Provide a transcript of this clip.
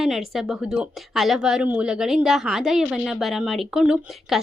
ನಡೆಸಬಹುದು. ಹಲವಾರು ಮೂಲಗಳಿಂದ ಆದಾಯವನ್ನು ಬರಮಾಡಿಕೊಂಡು.